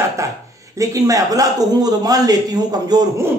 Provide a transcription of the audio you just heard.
आता है, लेकिन मैं अबला तो हूं, वो तो मान लेती हूं कमजोर हूं।